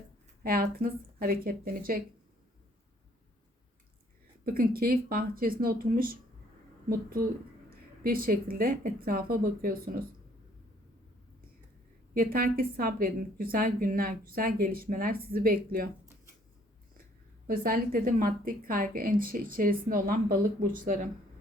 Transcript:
Hayatınız hareketlenecek. Bakın keyif bahçesinde oturmuş mutlu bir şekilde etrafa bakıyorsunuz. Yeter ki sabredin. Güzel günler, güzel gelişmeler sizi bekliyor. Özellikle de maddi kaygı, endişe içerisinde olan balık burçları.